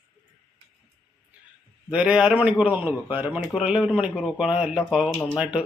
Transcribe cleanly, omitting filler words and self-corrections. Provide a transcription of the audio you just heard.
ഇതൊരു അരമണിക്കൂർ നമ്മൾ വെക്കും. അരമണിക്കൂറല്ല, ഒരു മണിക്കൂർ വെക്കുകയാണെങ്കിൽ എല്ലാ ഭാഗവും നന്നായിട്ട്.